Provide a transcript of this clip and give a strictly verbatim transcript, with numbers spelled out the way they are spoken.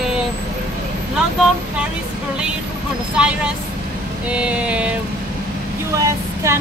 London, Paris, Berlin, Buenos Aires, U S, Canada.